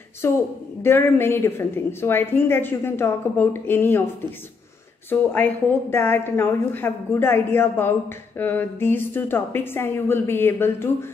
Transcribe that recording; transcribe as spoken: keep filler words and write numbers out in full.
So there are many different things. So I think that you can talk about any of these. So I hope that now you have good idea about uh, these two topics and you will be able to.